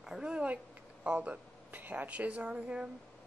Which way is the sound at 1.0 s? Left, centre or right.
Right.